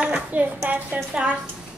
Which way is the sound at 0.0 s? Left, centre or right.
Right.